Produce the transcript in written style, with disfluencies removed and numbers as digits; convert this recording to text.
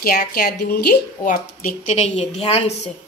क्या क्या दूंगी वो आप देखते रहिए ध्यान से।